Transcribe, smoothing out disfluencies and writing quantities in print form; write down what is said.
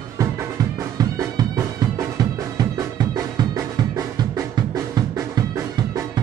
(no speech)